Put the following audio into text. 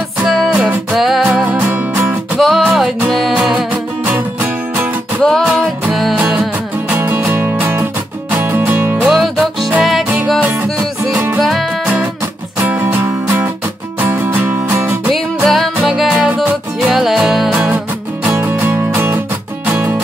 Szerepel, vagy nem, vagy nem. Boldogság igaz tűz itt bent, minden megáldott jelen.